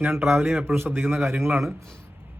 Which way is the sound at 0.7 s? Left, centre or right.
Right.